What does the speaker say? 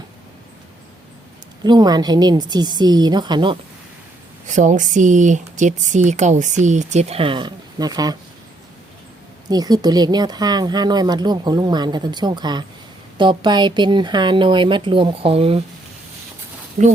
ลุงหมานให้เน้น44เนาะค่ะเนาะ24 74 94 75นะคะ นี่คือตัวเลขแนวทางฮานอยมัดรวมของลุงหมานค่ะท่านผู้ชมค่ะ ต่อไปเป็นฮานอยมัดรวมของ ลุง